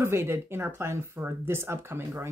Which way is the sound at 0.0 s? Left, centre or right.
Right.